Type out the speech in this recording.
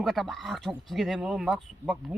갖다 막 주게 되면 막.